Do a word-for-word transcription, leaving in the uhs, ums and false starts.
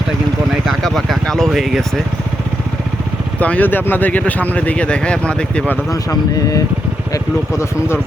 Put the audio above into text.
এটা কিন্তু অনেক আঁকা বাঁকা কালো হয়ে গেছে। তো আমি যদি আপনাদেরকে একটু সামনের দিকে দেখাই, আপনারা দেখতে পাচ্ছেন সামনে এক লোক কত সুন্দর।